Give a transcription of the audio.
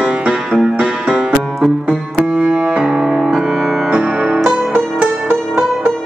(no speech)